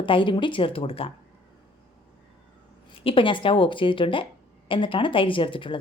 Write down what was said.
തൈരും കൂടി ചേർത്ത് കൊടുക്കാം. ഇപ്പം ഞാൻ സ്റ്റൗ ഓഫ് ചെയ്തിട്ടുണ്ട്. എന്നിട്ടാണ് തൈര് ചേർത്തിട്ടുള്ളത്.